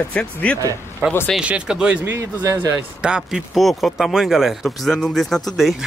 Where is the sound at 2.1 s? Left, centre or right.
Right.